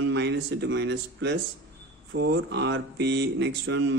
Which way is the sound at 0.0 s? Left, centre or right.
Right.